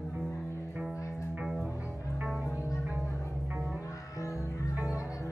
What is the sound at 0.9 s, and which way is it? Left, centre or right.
Music, left.